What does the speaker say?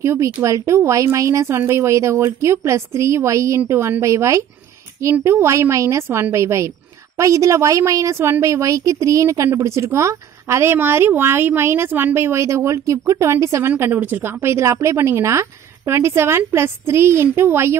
Cube equal to y minus 1 by y the whole cube plus 3y into 1 by y into y minus 1 by y. இப்போ இதில் y minus 1 by yக்கு 3ன்னு கண்டுபிடிச்சிருக்கோம். அதே மாதிரி y minus 1 by y the whole கியூப்க்கு 27 கண்டுபிடிச்சிருக்கோம். அப்போ இதில் apply பண்ணிங்கன்னா 27 plus 3 into y.